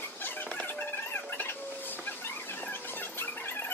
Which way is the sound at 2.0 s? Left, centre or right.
Left.